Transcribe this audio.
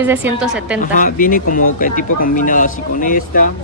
Es de 170. Ajá, viene como que tipo combinado así con esta.